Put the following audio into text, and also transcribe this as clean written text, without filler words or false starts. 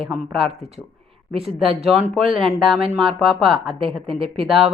അദ്ദേഹം പ്രാർത്ഥിച്ചു. വിശുദ്ധ ജോൺ പോൾ രണ്ടാമൻ മാർപ്പാപ്പ അദ്ദേഹത്തിന്റെ പിതാവ്.